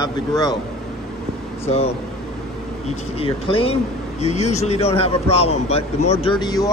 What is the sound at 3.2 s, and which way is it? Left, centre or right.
A man's voice, left.